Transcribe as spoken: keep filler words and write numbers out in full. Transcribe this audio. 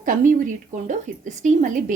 ಕಮ್ಮಿ ಉರಿ ಇಟ್ಕೊಂಡು ಸ್ಟೀಮಲ್ಲಿ.